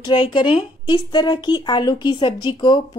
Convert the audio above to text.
Try करें। इस तरह की आलू की सब्जी को।